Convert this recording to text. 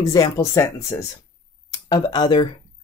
Example sentences of other